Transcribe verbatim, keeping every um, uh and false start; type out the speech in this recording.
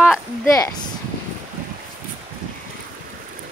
Got this.